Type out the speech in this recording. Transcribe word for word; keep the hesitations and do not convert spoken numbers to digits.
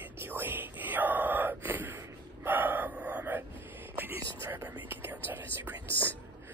If you need subscribe by making counts out of sequence.